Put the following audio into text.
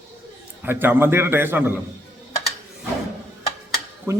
ആ ചമ്മന്തിയുടെ ടേസ്റ്റ് ഉണ്ടല്ലോ.